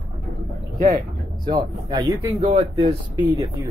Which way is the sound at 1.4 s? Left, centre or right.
Centre.